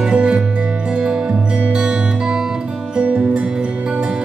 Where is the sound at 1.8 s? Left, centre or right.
Centre.